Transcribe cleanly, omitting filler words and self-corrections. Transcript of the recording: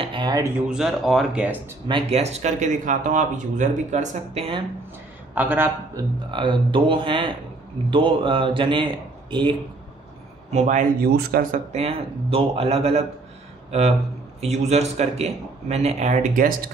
Add user और guest, मैं guest करके दिखाता हूँ, आप यूज़र भी कर सकते हैं। अगर आप दो हैं, दो जने एक मोबाइल यूज़ कर सकते हैं, दो अलग अलग यूज़र्स करके। मैंने ऐड गेस्ट।